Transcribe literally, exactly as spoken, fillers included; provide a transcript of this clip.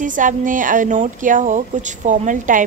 आपने नोट किया हो कुछ फॉर्मल टाइप।